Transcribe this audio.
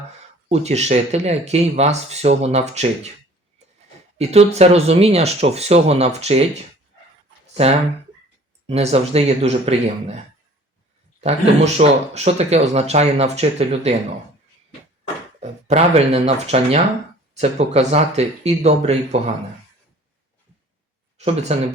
Утішителя, який вас всього навчить. І тут це розуміння, що всього навчить, це не завжди є дуже приємне. Так? Тому що що таке означає навчити людину? Правильне навчання — це показати і добре, і погане. Що би це не